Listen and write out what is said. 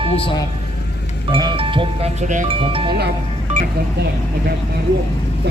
ปูศาสตร์ นะฮะชมการแสดงของหมอลำของบ่อยนะครับมาร่วม